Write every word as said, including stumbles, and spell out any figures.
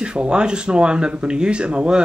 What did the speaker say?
I just know I'm never going to use it in my work.